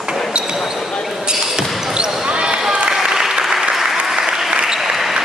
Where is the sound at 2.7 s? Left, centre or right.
Right.